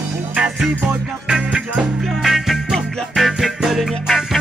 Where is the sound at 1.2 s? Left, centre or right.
Centre.